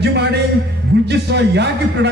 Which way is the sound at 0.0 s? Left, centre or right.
Right.